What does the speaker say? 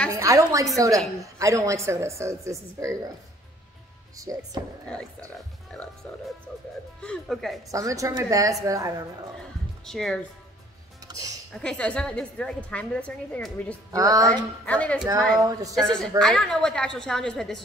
I don't like soda. I don't like soda, so this is very rough. She likes soda. I like soda. I love soda. It's so good. Okay. So I'm going to try my best, but I don't know. Cheers. Okay, so is there like a time to this or anything, or do we just do it, right? I don't think there's a time. Just I don't know what the actual challenge is, but this is